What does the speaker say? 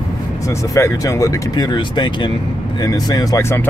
Since the factory telling what the computer is thinking, and it seems like sometimes.